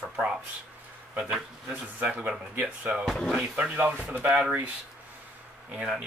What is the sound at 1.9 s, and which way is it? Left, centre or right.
Speech, right.